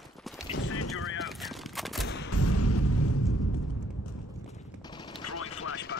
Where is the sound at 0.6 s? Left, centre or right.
Left.